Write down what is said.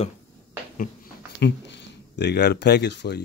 They got a package for you.